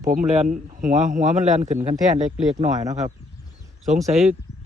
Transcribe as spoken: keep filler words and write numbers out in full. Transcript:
ผมแลนหัวหัวมันแลนขึ้นคันแท่นเล็กๆหน่อยเนาะครับ สงสัย